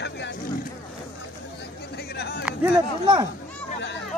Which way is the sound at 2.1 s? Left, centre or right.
Left.